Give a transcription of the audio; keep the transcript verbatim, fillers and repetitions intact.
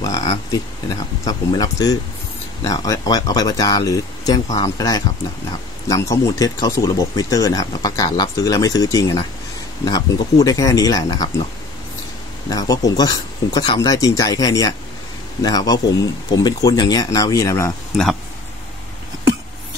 ว่าที่นะครับถ้าผมไม่รับซื้อ นะครับเอาเอาเอาไปประจานหรือแจ้งความก็ได้ครับนะนะครับนำข้อมูลเท็จเข้าสู่ระบบมิเตอร์นะครับประกาศรับซื้อแล้วไม่ซื้อจริงนะ นะครับผมก็พูดได้แค่นี้แหละนะครับเนาะ นะครับเพราะผมก็ผมก็ทำได้จริงใจแค่นี้ นะครับเพราะผมผมเป็นคนอย่างเงี้ยนะพี่นะนะครับ